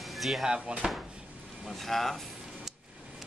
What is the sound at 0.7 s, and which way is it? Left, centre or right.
Speech, right.